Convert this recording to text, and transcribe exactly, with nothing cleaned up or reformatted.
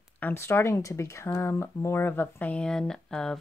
I'm starting to become more of a fan of